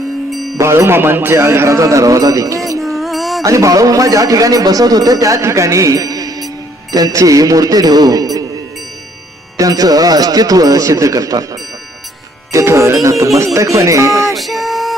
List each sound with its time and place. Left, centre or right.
0.6 s a man's voice: right
2.8 s music: centre
3.4 s speech: right
9.6 s speech: right
12.5 s a man's voice: right
14.3 s music: centre